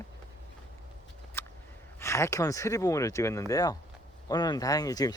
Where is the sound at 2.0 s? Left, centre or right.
Centre.